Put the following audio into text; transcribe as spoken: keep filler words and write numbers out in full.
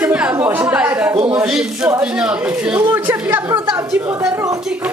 Поможіть чортенята. Лучше б я продав ті подарунки.